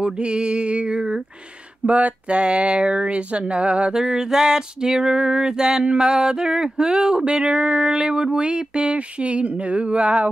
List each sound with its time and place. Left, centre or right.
0.0 s female singing: right
1.9 s female singing: right
3.9 s female singing: centre; by 10.2 s right